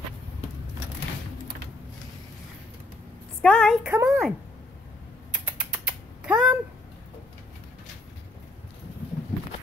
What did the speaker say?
Sky, come on. Come.